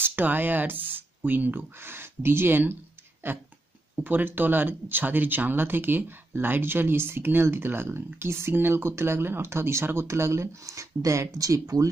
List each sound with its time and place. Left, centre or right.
0.0 s speech: right